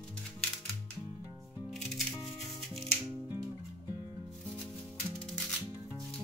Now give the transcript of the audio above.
(no speech)